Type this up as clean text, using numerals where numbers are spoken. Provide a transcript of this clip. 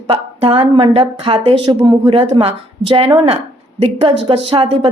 ધાન મંડપ ખાતે શુભ મુહૂર્તમાં જૈનોના દિગ્ગજ ગચ્છાધિપતિ.